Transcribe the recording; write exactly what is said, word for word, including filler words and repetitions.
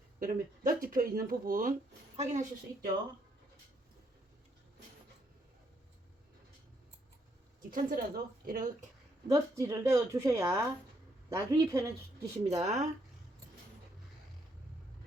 그러면 넛지표 있는 부분 확인하실 수 있죠. 귀찮더라도 이렇게 넛지를 내어 주셔야 나중에 편해지십니다.